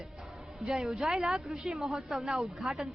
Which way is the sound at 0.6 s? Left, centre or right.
Centre.